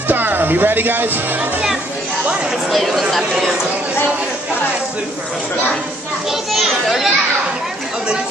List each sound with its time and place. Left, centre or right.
0.1 s speech: right
2.7 s speech: centre
6.5 s children playing: centre